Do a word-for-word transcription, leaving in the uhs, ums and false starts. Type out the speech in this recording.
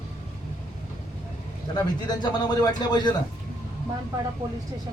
त्यांना भीती त्यांच्या मनामध्ये वाटल्या पाहिजे ना. Manpada police station.